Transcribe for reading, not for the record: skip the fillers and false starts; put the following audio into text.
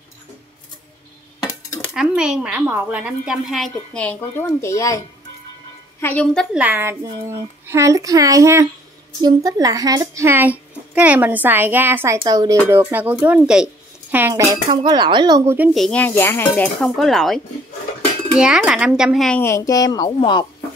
Ấm men mã 1 là 520.000 cô chú anh chị ơi. Hai dung tích là 2,2 lít ha. Dung tích là 2,2 lít. Cái này mình xài ga xài từ đều được nè cô chú anh chị. Hàng đẹp không có lỗi luôn cô chú anh chị nha. Dạ hàng đẹp không có lỗi. Giá là 520.000 cho em mẫu 1.